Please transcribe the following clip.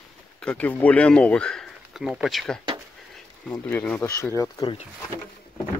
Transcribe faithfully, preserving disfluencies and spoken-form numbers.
Как и в более новых. Кнопочка. Но дверь надо шире открыть.